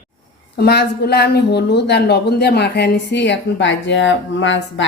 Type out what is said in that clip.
মাছগুলো আমি হলুদ আর লবণ দিয়ে মাখায় নিছি। এখন মাছ।